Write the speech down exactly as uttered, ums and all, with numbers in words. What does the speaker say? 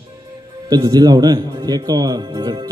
Bên từ lâu này thế có.